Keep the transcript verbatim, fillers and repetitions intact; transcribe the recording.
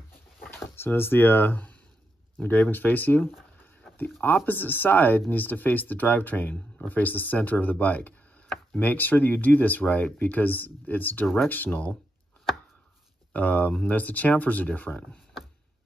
So as the uh, engravings face you, the opposite side needs to face the drivetrain or face the center of the bike. Make sure that you do this right because it's directional. Um, notice the chamfers are different.